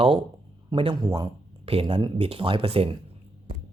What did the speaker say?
ไม่ต้องห่วงเพจนั้นบิด100%